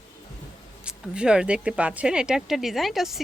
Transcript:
Viewer দেখতে পাচ্ছেন, এটা একটা ডিজাইন, এটা।